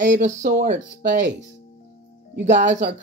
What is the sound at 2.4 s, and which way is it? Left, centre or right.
Speech, right.